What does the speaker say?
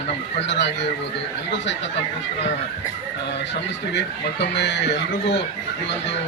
ಮುಖಂಡರಾಗಿರ್ಬೋದು, ಎಲ್ಲರೂ ಸಹಿತ ತಮಗೋಸ್ಕರ ಶ್ರಮಿಸ್ತೀವಿ. ಮತ್ತೊಮ್ಮೆ ಎಲ್ರಿಗೂ ಈ ಒಂದು.